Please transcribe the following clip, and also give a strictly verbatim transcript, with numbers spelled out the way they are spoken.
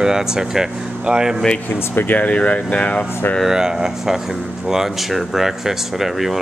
That's okay. I am making spaghetti right now for uh, fucking lunch or breakfast, whatever you want.